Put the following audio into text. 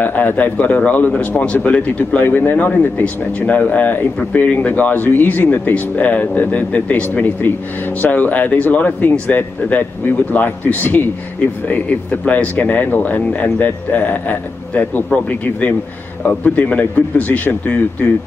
They've got a role and responsibility to play when they're not in the test match, you know, in preparing the guys who is in the test 23. So there's a lot of things that we would like to see if the players can handle, and that will probably give them, put them in a good position to